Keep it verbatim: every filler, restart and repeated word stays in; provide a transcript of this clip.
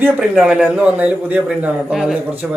പുതിയ പ്രിന്റ് ആണല്ലേ? എന്ന് വന്നതിൽ പുതിയ പ്രിന്റ് ആണ് കേട്ടോ. നല്ല കുറച്ച്.